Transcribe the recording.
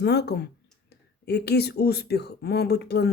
Знаком якийсь успіх, мабуть, планує.